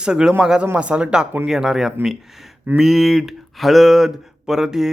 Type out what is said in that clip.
सगळं मगाचा मसाला टाकून घेणार यात मी. मीठ, हळद, परत हे.